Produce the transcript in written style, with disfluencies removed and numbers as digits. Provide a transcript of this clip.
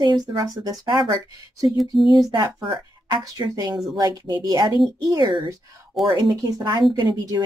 Saves the rest of this fabric, so you can use that for extra things like maybe adding ears, or in the case that I'm going to be doing